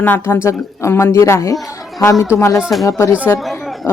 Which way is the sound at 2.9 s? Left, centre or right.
Left.